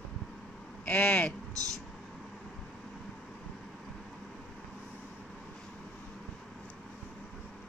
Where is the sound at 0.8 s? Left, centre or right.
Left.